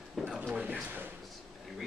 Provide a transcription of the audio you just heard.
I don't know where the gas pedal is. Any